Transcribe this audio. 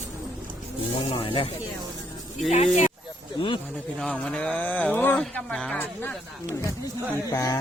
ม่วงหน่อยเด้อ มาเด้อพี่น้องมาเด้อ โอ้ย หนาว มีปลา